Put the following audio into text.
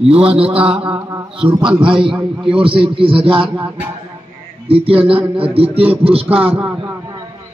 युवा नेता सुरपाल भाई की ओर से 21,000। द्वितीय पुरस्कार।